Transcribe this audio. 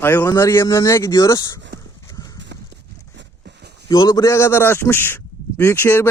Hayvanları yemlemeye gidiyoruz. Yolu buraya kadar açmış Büyükşehir.